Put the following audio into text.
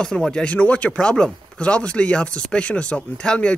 Nothing I want you. I said, no, what's your problem? Because obviously you have suspicion of something. Tell me out.